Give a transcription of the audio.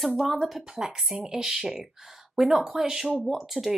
It's a rather perplexing issue. We're not quite sure what to do.